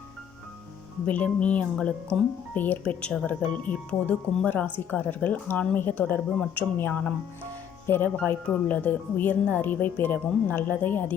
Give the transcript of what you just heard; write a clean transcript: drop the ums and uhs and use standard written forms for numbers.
விழுமியங்களுக்கும் பெயர் பெற்றவர்கள். இப்போது கும்ப ராசிக்காரர்கள் ஆன்மீக தொடர்பு மற்றும் ஞானம் பெற வாய்ப்பு உள்ளது. உயர்ந்த அறிவை பெறவும், நல்லதை.